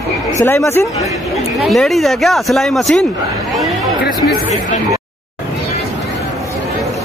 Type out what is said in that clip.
सिलाई machine ladies है क्या? सिलाई मशीन। क्रिसमस।